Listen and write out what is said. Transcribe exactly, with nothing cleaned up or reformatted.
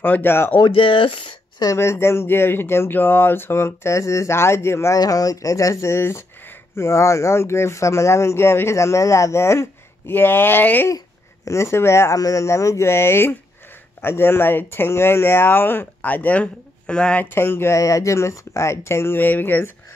For the oldest, siblings, them do them jobs, homework tests. I do my homework tests. On grade from eleventh grade because I'm eleven. Yay! And this is where I'm in eleventh grade. I did my tenth grade now. I did my tenth grade. I did miss my tenth grade because.